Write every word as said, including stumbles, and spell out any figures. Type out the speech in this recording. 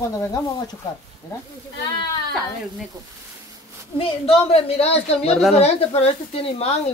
Cuando vengamos vamos a chocar, mira. Ah. A ver, Neco. Mi, no, hombre, mira, es que el mío es diferente, pero este tiene imán.